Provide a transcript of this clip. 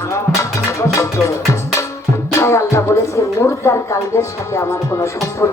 তাই আল্লাহ বলেছে মুর্দার কালবের সাথে আমার কোনো সম্পর্ক।